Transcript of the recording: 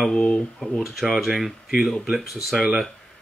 Wall, hot water charging, a few little blips of solar.